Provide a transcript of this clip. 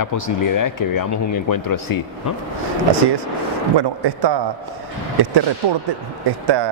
Posibilidades que veamos un encuentro así, ¿no? Así es. Bueno, este reporte, esta